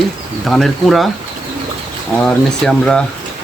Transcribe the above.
ধানের কুড়া, আর নিচে আমরা।